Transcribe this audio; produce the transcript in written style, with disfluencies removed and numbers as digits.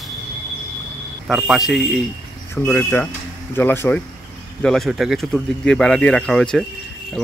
তার পাশেই এই সুন্দর একটা জলাশয়, জলাশয়টাকে চতুর্দিক দিয়ে বেড়া দিয়ে রাখা হয়েছে। এবং